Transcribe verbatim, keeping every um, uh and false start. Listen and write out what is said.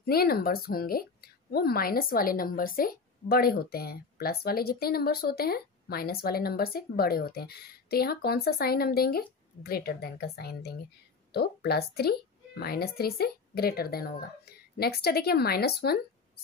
जितने नंबर्स होंगे वो माइनस वाले नंबर से बड़े होते हैं। प्लस वाले जितने नंबर्स होते हैं माइनस वाले नंबर से बड़े होते हैं। तो यहाँ कौन सा साइन हम देंगे? ग्रेटर देन का साइन देंगे। तो plus three minus three से ग्रेटर देन होगा। नेक्स्ट है देखिए माइनस वन।